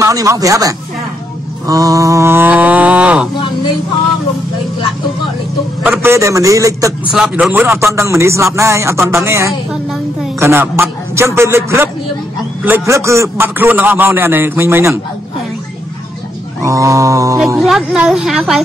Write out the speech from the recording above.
មកនេះហ្មងប្រាប់ហ៎អូ មកនេះផងលំលិចលាក់ទូកលិចទូក ប៉ុន្តែពេលដែលមនីលិចទឹកស្លាប់ជីដូនមួយអត់ទាន់ដឹងមនីស្លាប់ណាអត់ទាន់ដឹងទេហ៎ អត់ដឹងទេ ខណៈបាត់អញ្ចឹងពេលលិចភ្លឹបលិចភ្លឹបគឺបាត់ខ្លួនទាំងអស់ហ្មងអ្នកនេះក្មេងៗហ្នឹង ចា អូ លិចភ្លឹបនៅហាវហ្វៃ។